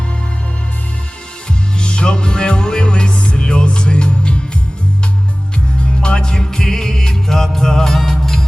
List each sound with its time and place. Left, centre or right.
1.8 s music: left
6.0 s music: left